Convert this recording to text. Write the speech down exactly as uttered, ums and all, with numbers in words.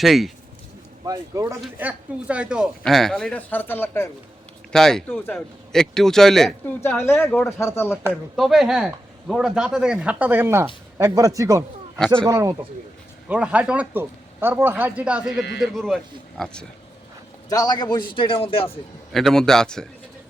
সেই। ভাই, গরুটা যদি একটু উঁচা হইতো হ্যাঁ। তাহলে এটা সাড়ে চার লাখ টাকার গরু। তাই? একটু উঁচা হইতো। একটু উঁচা হইলে? একটু উঁচা হলে গরুটা সাড়ে চার লাখ টাকার গরু। তবে হ্যাঁ, গরুটা যাতে দেখেন, হাতটা দেখেন না, একবারে চিকন, হাঁসের আচ্ছা। গলার মতো। গরুটার হাইট অনেক তো, তারপর হাইট যেটা আছে এটা দুধের গরু আর কি। আচ্ছা। যা লাগে বৈশিষ্ট্য এটার মধ্যে আছে। এটার মধ্যে আছে।